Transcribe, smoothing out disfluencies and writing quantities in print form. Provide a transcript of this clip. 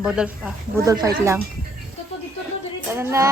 Budol fight lang. Tara na.